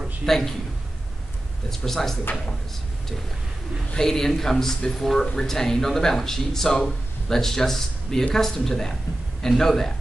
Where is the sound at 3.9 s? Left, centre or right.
Centre.